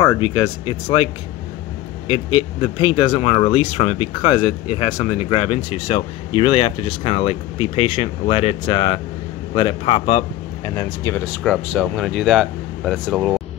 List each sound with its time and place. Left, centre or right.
0.0 s a man's voice: centre